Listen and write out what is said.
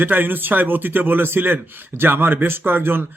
যেটা ইউনূস সাহেব অতীতে বলেছিলেন যে আমার বেশ কয়েকজন